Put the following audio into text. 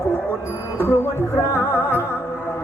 ครวญคราง